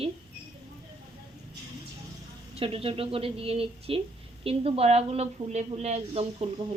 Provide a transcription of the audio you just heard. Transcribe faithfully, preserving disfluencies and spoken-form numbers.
ছোট ছোট করে দিয়ে নিচ্ছি, কিন্তু বড়াগুলো ফুলে ফুলে একদম ফুলকো।